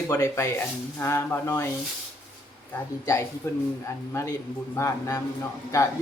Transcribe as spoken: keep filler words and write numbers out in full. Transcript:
บ่ได้ไปอันหาบ่าวน้อย ก็ดีใจที่เพิ่นอันมาเล่นบุญบ้านนำเนาะก็